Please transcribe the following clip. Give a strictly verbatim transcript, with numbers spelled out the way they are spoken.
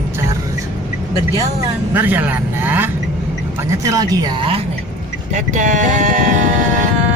Lancar berjalan. Berjalan ya. Apa nyetir lagi ya. Nih. Dadah. Dadah.